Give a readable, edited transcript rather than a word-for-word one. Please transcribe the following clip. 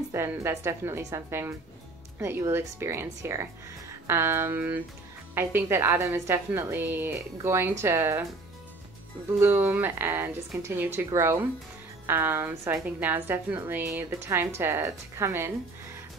Then that's definitely something that you will experience here. I think that Autumn is definitely going to bloom and just continue to grow. So I think now is definitely the time to come in.